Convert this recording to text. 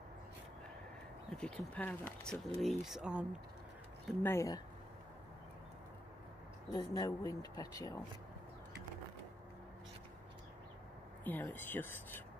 If you compare that to the leaves on the Meyer, there's no winged petiole. You know, it's just